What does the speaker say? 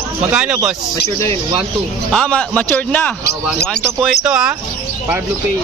Magkano, boss? Mature na rin, 1-2. Ah, matured na. 1-2 po ito, ha. Pablo Pay.